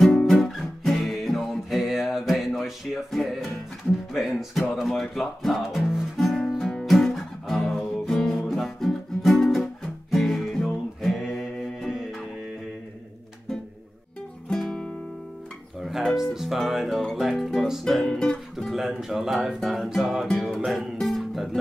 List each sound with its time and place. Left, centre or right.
0.1 s music: centre
4.8 s a sound: centre
5.2 s music: centre
14.5 s music: centre
18.7 s music: centre